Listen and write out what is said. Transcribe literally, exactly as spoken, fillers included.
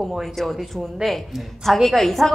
뭐 이제 어디 좋은데 네. 자기가 이사.